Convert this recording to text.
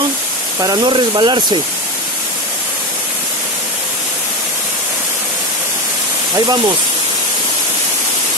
Para no resbalarse. Ahí vamos.